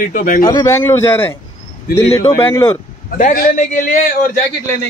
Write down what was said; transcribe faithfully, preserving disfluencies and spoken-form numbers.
अभी बैंगलोर जा रहे हैं, दिल्ली टू बैंगलोर, बैग लेने के लिए और जैकेट लेने।